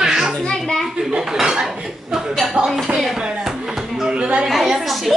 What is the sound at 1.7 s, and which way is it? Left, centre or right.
Chuckle, centre.